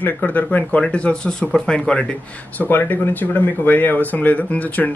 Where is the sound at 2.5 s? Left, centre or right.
Left.